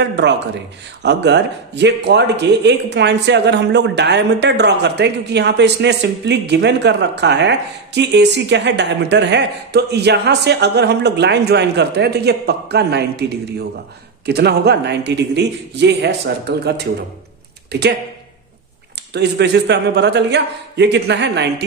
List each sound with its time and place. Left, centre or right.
0.0 s speech: right
19.1 s speech: right